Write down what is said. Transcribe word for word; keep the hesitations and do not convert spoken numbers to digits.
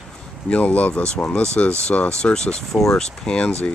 You'll love this one. This is uh, Cercis Forest Pansy.